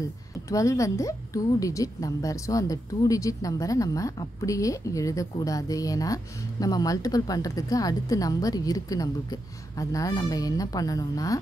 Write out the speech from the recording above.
12 வந்து 2 digit number. So அந்த 2 digit நம்பரை நம்ம அப்படியே எழுதக்கூடாது. ஏன்னா நம்ம மல்டிபிள் பண்ணுறதுக்கு அடுத்த நம்பர் இருக்குது நம்மளுக்கு. அதனால நம்ம என்ன பண்ணணும்னா,